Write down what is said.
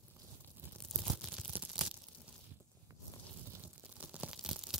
(no speech)